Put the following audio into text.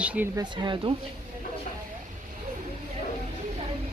الجليلبات هادو.